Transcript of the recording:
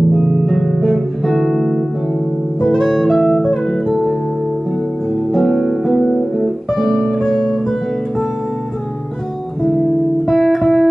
(no speech)